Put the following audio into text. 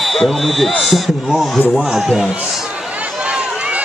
That'll make it second and long for the Wildcats.